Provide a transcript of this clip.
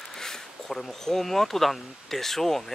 これもホーム跡なんでしょうね。